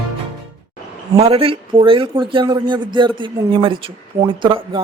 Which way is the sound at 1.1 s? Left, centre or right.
Right.